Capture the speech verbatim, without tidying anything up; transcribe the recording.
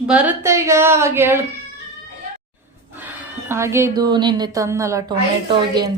ಬರುತ್ತೆ ಈಗ, ಅವಾಗ ಹೇಳು. ಹಾಗೆ ಇದು ನಿನ್ನೆ ತಂದಲ್ಲ ಟೊಮೆಟೊಗೆ.